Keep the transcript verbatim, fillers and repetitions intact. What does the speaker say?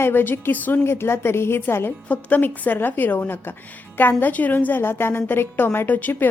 ऐवजी किसून घेतला तरीही चालेल, फक्त मिक्सरला फिरवू नका. कांदा चिरून झाला, त्यानंतर एक टोमॅटोची.